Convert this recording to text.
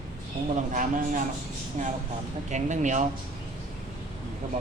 ผมบ่ต้องถามนะ ง่าบักขามทั้งแข็งทั้งเหนียว เขาบอก